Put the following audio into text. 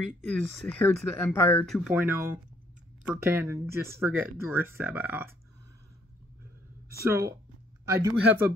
Is Heir to the Empire 2.0 for canon. Just forget Joruus C'baoth. So, I do have a